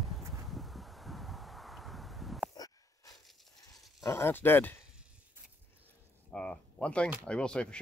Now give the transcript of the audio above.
That's dead. One thing I will say for sure.